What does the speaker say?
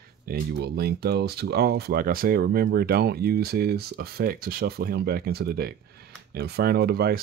Then you will link those two off. Like I said, remember, don't use his effect to shuffle him back into the deck. Inferno Device.